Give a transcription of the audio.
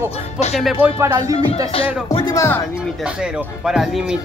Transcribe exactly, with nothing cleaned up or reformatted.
Porque me voy para el límite cero. Última. Para el límite cero, para el límite.